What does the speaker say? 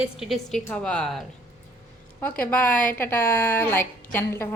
Tasty tasty খাবার। ওকে, bye, tata. Like চ্যানেলটা।